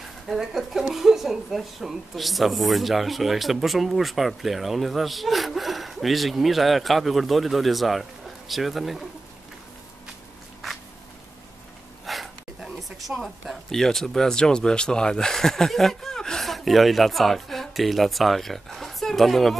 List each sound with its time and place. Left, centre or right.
0.3 s speech: centre
12.1 s a sound: centre
13.2 s speech: centre